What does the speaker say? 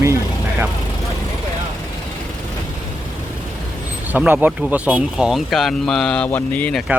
มี่นะครับ สำหรับวัตถุประสงค์ของการมาวันนี้นะครับ